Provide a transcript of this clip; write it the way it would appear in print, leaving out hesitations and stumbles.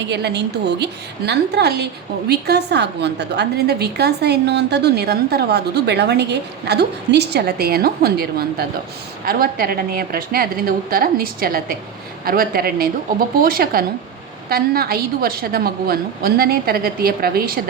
ಎಲ್ಲ ನಿಂತು ಹೋಗಿ ನಂತರ ಅಲ್ಲಿ ವಿಕಾಸ ಆಗುವಂಥದ್ದು. ಆದ್ದರಿಂದ ವಿಕಾಸ ಎನ್ನುವಂಥದ್ದು ನಿರಂತರವಾದುದು, ಬೆಳವಣಿಗೆ ಅದು ನಿಶ್ಚಲತೆಯನ್ನು ಹೊಂದಿರುವಂಥದ್ದು. 62ನೆಯ ಪ್ರಶ್ನೆ, ಅದರಿಂದ ಉತ್ತರ ನಿಶ್ಚಲತೆ. 62ನೇದು, ಒಬ್ಬ ಪೋಷಕನು ತನ್ನ 5 ವರ್ಷದ ಮಗುವನ್ನು 1ನೇ ತರಗತಿಯ ಪ್ರವೇಶದ.